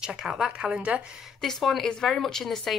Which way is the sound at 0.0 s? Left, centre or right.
Centre.